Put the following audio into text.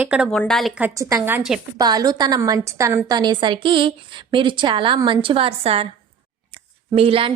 ఇక్కడ ఉండాలి ఖచ్చితంగా అని చెప్పి బాలు తన మంచితనంతో అనేసరికి, మీరు చాలా మంచివారు సార్, మీలాంటి.